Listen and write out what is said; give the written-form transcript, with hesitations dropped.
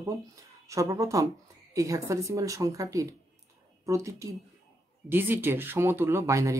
সর্বপ্রথম এই হেক্সাডেসিমাল সংখ্যাটির প্রতিটি ডিজিটের সমতুল্য বাইনারি।